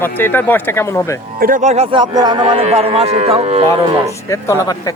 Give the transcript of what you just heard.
বাচ্চা, এটার বয়সটা কেমন হবে? এটা বয়স আছে আপনার আনুমানিক 12 মাস এটাও। 12 মাস। এর তলাবারটা।